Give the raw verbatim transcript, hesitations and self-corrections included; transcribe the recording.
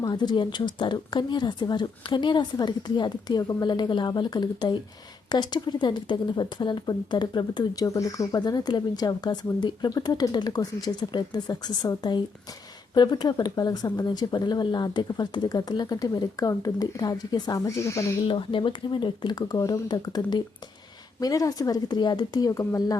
మాధుర్యాన్ని చూస్తారు. కన్యారాశి వారు కన్యారాశి వారికి త్రిఆదిత్య యోగం వల్ల అనేక లాభాలు కలుగుతాయి. కష్టపడి దానికి తగిన ప్రతిఫలాన్ని పొందుతారు. ప్రభుత్వ ఉద్యోగులకు పదోన్నతి లభించే అవకాశం ఉంది. ప్రభుత్వ టెండర్ల కోసం చేసే ప్రయత్నం సక్సెస్ అవుతాయి. ప్రభుత్వ పరిపాలనకు సంబంధించి పనుల వల్ల ఆర్థిక పరిస్థితి గతంలో కంటే మెరుగ్గా ఉంటుంది. రాజకీయ, సామాజిక పనుల్లో నిమగ్నమైన వ్యక్తులకు గౌరవం దక్కుతుంది. మీనరాశి వారికి త్రిఆదిత్య యోగం వల్ల.